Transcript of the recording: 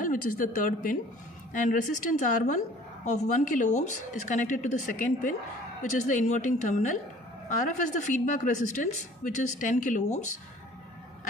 Which is the third pin, and resistance R1 of 1 kilo ohms is connected to the second pin, which is the inverting terminal. RF is the feedback resistance, which is 10 kilo ohms.